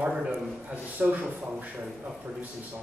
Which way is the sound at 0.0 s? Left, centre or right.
Centre.